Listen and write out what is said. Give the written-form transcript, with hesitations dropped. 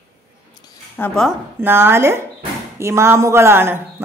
അപ്പോൾ 4 ഇമാമുകളാണ്.